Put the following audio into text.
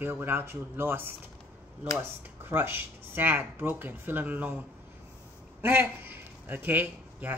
Feel without you, lost, lost, crushed, sad, broken, feeling alone. Okay, yeah.